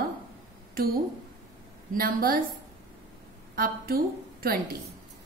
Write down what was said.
2, numbers up to 20.